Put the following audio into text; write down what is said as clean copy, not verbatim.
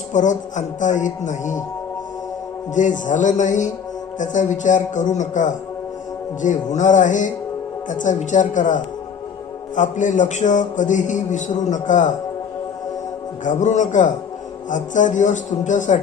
परत आणता येत नाही. जे झालं नाही त्याचा विचार करू नका, जे होणार आहे त्याचा विचार करा. आपले लक्ष कधीही विसरू नका. घाबरू नका. आजचा दिवस तुमच्यासाठी.